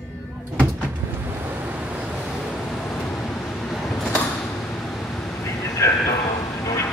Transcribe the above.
Linje 30 og 12 går.